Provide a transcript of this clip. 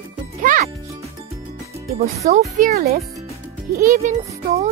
could catch. He was so fearless, he even stole